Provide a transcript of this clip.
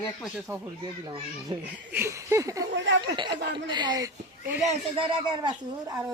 এক মাসের সফর দিয়ে দিলাম। ওইটা এটা হচ্ছে আগের বাছুর আর।